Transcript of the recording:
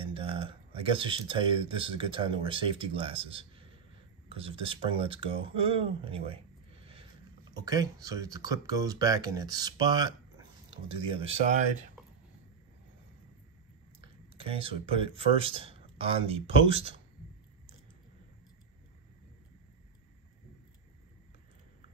And I guess I should tell you that this is a good time to wear safety glasses, because if this spring lets go, anyway. Okay, so the clip goes back in its spot. We'll do the other side. Okay, so we put it first on the post.